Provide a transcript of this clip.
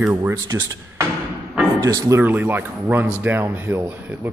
Here where it just literally like runs downhill. It looks